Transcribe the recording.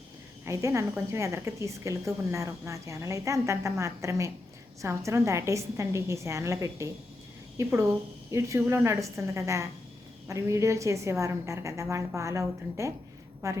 అయితే నన్ను కొంచెం ఎదరికి తీసుకెళ్తూ ఉన్నారు. నా ఛానల్ అయితే అంతంత మాత్రమే. సంవత్సరం దాటేసిందండి ఈ ఛానల్ పెట్టి. ఇప్పుడు యూట్యూబ్లో నడుస్తుంది కదా, మరి వీడియోలు చేసేవారు ఉంటారు కదా, వాళ్ళు ఫాలో అవుతుంటే వారు.